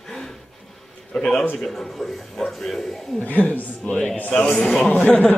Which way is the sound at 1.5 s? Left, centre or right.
Centre.